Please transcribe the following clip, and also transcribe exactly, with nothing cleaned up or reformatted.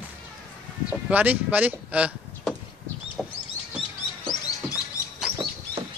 Vào đi, vào đi. Ờ.